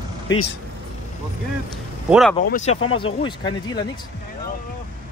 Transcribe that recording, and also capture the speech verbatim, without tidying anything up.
Peace. Was geht? Bruder, warum ist hier auf einmal so ruhig? Keine Dealer, nix.